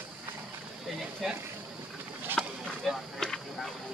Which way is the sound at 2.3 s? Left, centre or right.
Right.